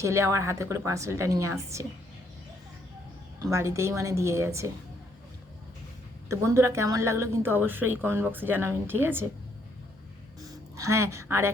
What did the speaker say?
ছেলে আবার হাতে করে পার্সেলটা নিয়ে আসছে, বাড়িতেই মানে দিয়ে গেছে। তো বন্ধুরা কেমন লাগলো কিন্তু অবশ্যই কমেন্ট বক্সে জানাবেন, ঠিক আছে? হ্যাঁ, আর।